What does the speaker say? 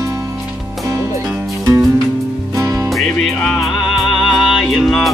Baby, I in love.